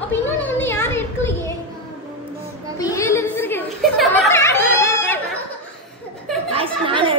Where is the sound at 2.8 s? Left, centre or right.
Centre.